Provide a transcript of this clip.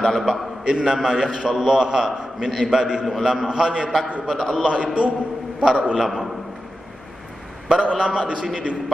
Dalam bab innama yakhsyallaha min ibadihi ulama, hanya takut kepada Allah itu para ulama. Para ulama di sini.